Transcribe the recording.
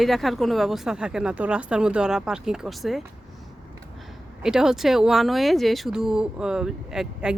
রাখার কোনো ব্যবস্থা থাকে না, তো রাস্তার মধ্যে ওরা পার্কিং করছে। এটা হচ্ছে ওয়ান ওয়ে, যে শুধু এক।